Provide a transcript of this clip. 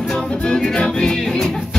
From the boogie down beat.